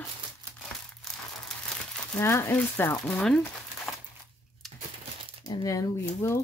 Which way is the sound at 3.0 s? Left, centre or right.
Centre.